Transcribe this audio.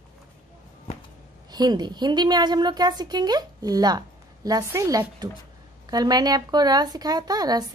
हिंदी। हिंदी में आज हम लोग क्या सीखेंगे? ल। ल से लट्टू। कल मैंने आपको र सिखाया था, र।